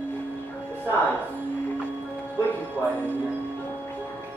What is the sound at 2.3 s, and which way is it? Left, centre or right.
Music, right.